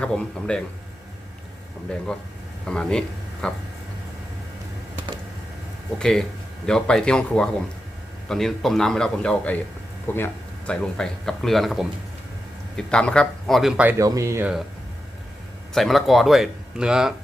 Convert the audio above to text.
ครับผมหอมแดง หอมแดงก็ประมาณนี้ครับ โอเค เดี๋ยวไปที่ห้องครัวครับผม ตอนนี้ต้มน้ำไว้แล้วผมจะเอาไอ้พวกเนี้ยใส่ลงไปกับเกลือนะครับผม ติดตามนะครับอ๋อลืมไปเดี๋ยวมีใส่มะละกอด้วยเนื้อ